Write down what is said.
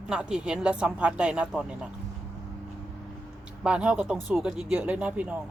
ณที่เห็นและสัมผัสได้นะตอนนี้นะ บ้านเฮาก็ต้องสู้กันอีกเยอะเลยนะพี่น้อง